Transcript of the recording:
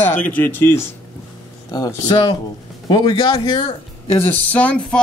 Look at JT's. That looks really cool. What we got here is a Sunfire.